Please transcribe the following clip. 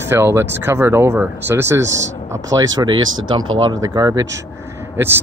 That's covered over. So this is a place where they used to dump a lot of the garbage. It's